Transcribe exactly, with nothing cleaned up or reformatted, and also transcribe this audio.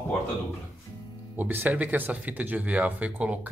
Porta dupla. Observe que essa fita de E V A foi colocada.